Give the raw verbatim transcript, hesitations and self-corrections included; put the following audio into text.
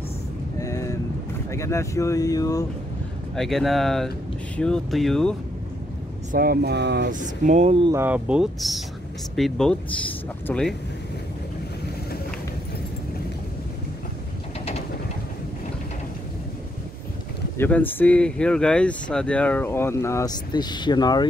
And I gonna show you, I gonna show to you some uh, small uh, boats, speed boats actually. You can see here guys, uh, they are on uh, stationary.